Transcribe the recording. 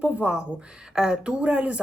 Повагу, ту реалізацію.